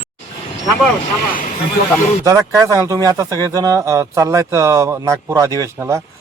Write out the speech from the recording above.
दादा, काय सांगाल तुम्ही? आता सगळेजण चाललायत नागपूर अधिवेशनाला.